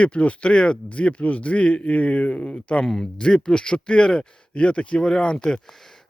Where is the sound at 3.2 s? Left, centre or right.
Left.